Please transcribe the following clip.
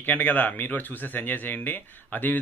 Weekend కదా, మీరు కూడా చూసేసి ఎంజాయ్ చేయండి. అదే.